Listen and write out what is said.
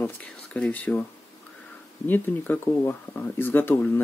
Скорее всего, нету никакого. Изготовлено.